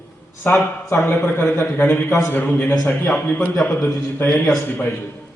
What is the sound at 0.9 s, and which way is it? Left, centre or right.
Speech, left.